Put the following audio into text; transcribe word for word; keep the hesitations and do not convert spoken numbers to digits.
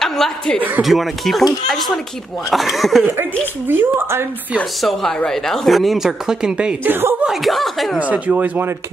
I'm lactating. Do you want to keep them? I just want to keep one. Are these real? I feel so high right now. Their names are Click and Bait. Oh my god. You said you always wanted kids.